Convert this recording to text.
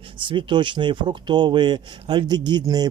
Цветочные, фруктовые, альдегидные.